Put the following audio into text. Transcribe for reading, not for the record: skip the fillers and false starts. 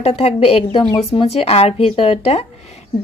থাকবে একদম মুচমুচে আর ভিতরটা।